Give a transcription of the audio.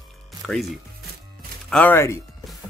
Crazy. Alrighty.